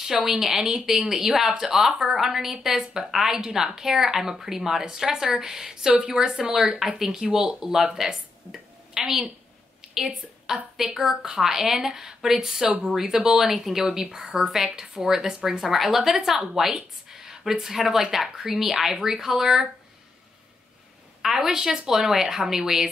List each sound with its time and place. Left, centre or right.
0.0 s a woman's voice: centre
10.4 s a woman's voice: centre
21.2 s a woman's voice: centre